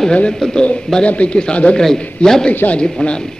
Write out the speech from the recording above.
झालं तर तो बऱ्यापैकी साधक राहील, यापेक्षा अधिक होणार नाही.